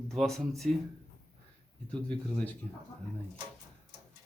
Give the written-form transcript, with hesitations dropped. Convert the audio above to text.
Два самці і тут дві крилички гарненькі.